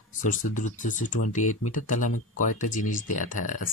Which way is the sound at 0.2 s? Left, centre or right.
Left.